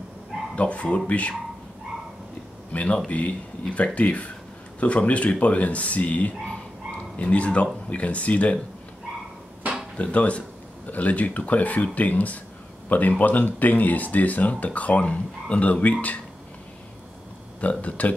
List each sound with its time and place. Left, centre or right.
0.6 s speech: left
2.7 s speech: left
9.9 s speech: left
17.6 s speech: left